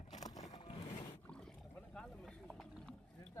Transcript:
காலைல.